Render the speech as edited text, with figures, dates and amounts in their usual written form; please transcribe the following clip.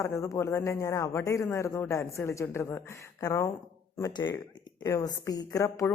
പറഞ്ഞതുപോലെ തന്നെ ഞാൻ അവിടെ ഇരുന്നായിരുന്നു ഡാൻസ് കളിച്ചുകൊണ്ടിരുന്നത്. കാരണം മറ്റേ സ്പീക്കർ അപ്പോഴും.